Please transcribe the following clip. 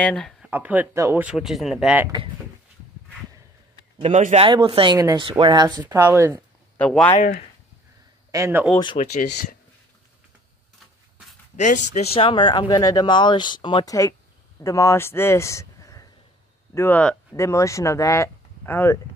And I'll put the oil switches in the back. The most valuable thing in this warehouse is probably the wire and the oil switches. This summer, I'm gonna demolish this, do a demolition of that.